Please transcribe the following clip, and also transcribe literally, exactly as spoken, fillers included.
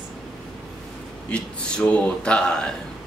It's show time.